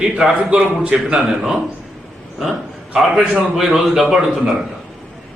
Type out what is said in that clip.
ఈ ట్రాఫిక్ కూడా ఇప్పుడు చెప్పినా నేను, కార్పొరేషన్ పోయి రోజు డబ్బు అడుగుతున్నారట.